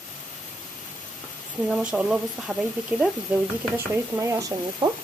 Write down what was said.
بسم الله ما شاء الله. بصوا حبايبي كده بتزوديه كده شوية مية عشان يفك.